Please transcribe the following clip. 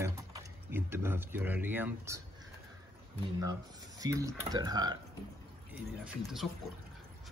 Inte behövt göra rent mina filter här i mina filtersockor.